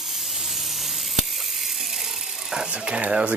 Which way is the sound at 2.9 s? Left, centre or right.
Right.